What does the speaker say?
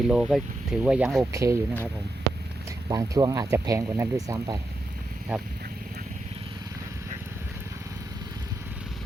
โลก็ถือว่ายังโอเคอยู่นะครับผม บางช่วงอาจจะแพงกว่านั้นด้วยซ้ำไป ครับ